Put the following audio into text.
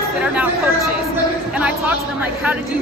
That are now coaches. And I talk to them like, how did you